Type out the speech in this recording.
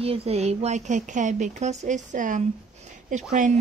Use the YKK because it's brand.